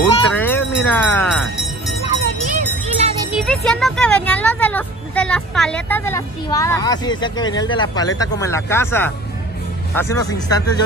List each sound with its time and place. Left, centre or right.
0.0 s music: centre
2.9 s jingle bell: centre
3.3 s speech: centre